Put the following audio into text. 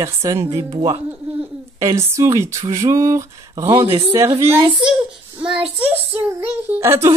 Personne des bois. Elle sourit toujours, rend des services. Moi aussi, je souris. Ah, toi.